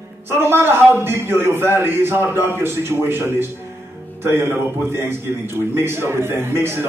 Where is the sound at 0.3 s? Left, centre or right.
Right.